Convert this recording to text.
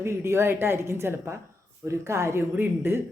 Video ആയിട്ടായിരിക്കും ചിലപ്പോൾ. ഒരു കാര്യം കൂടി ഉണ്ട്.